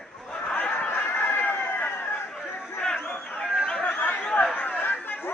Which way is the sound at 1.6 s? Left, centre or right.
Left.